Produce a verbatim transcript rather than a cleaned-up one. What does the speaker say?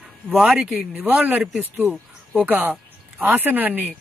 వారికి నివాళులర్పిస్తూ ఒక ఆసనాన్ని.